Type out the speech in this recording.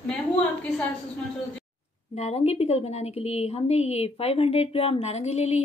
मैं हूं आपके साथ सुषमा चौधरी। नारंगी पिकल बनाने के लिए हमने ये 500 ग्राम नारंगी ले ली।